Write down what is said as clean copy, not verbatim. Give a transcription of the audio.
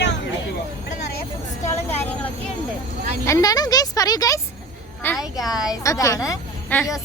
ഇവിടെ നിറയെ ഫുഡ് സ്റ്റാളും കാര്യങ്ങളൊക്കെ ഉണ്ട്. എന്താണ് ഗൈസ്? പറയൂ guys. Hi guys, ഇതാണ്.